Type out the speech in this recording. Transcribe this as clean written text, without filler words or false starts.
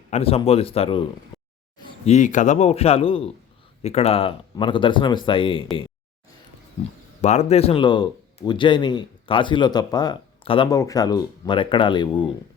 అని సంబోధిస్తారు. ఈ కదంబ వృక్షాలు ఇక్కడ మనకు దర్శనమిస్తాయి. భారతదేశంలో ఉజ్జయిని, కాశీలో తప్ప కదంబ వృక్షాలు మరెక్కడా లేవు.